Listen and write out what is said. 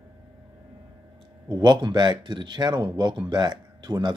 Welcome back to the channel and welcome back to another.